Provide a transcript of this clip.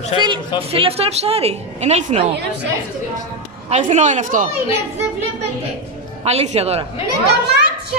Φίλε, αυτό είναι ψάρι. Είναι αληθινό. Αληθινό είναι αυτό. Είναι, δεν βλέπετε. Αλήθεια τώρα. Με τα μάτια.